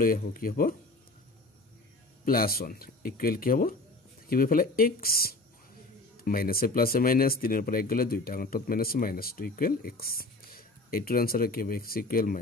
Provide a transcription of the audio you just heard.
লৈ আহোঁ, কি হ'ব? Plus one equal কি হ'ব? থাকিব এইফালে এক্স। মাইনাছে প্লাছে মাইনাছ, তিনিৰ পৰা এক গ'লে দুই, ডাঙৰটোত minus -2 equal x। এইটোৰ আনচাৰ কি হ'ব? X equal.